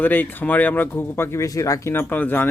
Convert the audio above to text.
এই খামারে আমরা ঘুঘু পাখি বেশি রাখি না, আপনারা জানেন।